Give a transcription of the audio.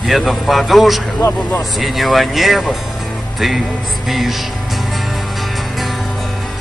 Где-то в подушках синего неба ты спишь.